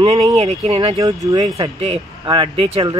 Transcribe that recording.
नहीं है, लेकिन है ना जो जुए सट्टे और अड्डे चल रहे।